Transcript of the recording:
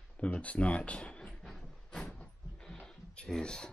But it's not. Jeez.